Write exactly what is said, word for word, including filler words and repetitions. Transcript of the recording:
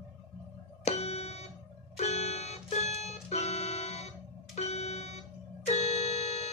(no speech)